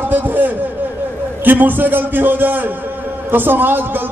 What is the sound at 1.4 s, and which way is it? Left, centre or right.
A man's voice, right.